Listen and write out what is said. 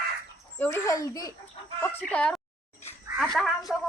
एवढी हेल्दी पक्षी तयार. आता हा आमचा.